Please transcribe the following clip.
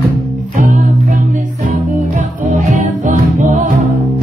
Far from this opera forevermore.